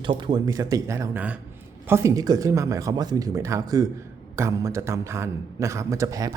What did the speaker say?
ทบทวนมีสติได้แล้วนะ เพราะสิ่งที่เกิดขึ้นมาหมายความว่าอัศวินถือไม้เท้าคือกรรมมันจะตามทันนะครับ มันจะแพ้